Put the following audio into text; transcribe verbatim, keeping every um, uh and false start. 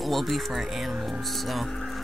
Will be for animals, so.